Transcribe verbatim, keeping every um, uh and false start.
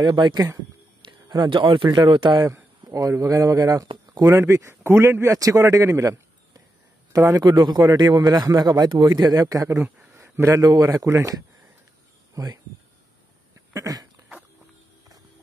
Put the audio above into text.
Bike के, है ना, जो ऑयल फिल्टर होता है और वगैरह वगैरह। कूलेंट भी कूलेंट भी अच्छी क्वालिटी का नहीं मिला, पता नहीं कोई लोकल क्वालिटी है वो मिला। मैं कहा भाई तो वही दे दे, अब क्या करूँ, मेरा लो हो रहा है कूलेंट वही।